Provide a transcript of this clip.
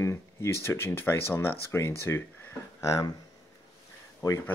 Use touch interface on that screen too, or you can press.